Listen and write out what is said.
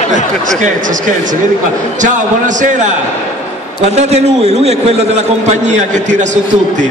Scherzo, scherzo, vieni qua. Ciao, buonasera. Guardate lui, lui è quello della compagnia che tira su tutti.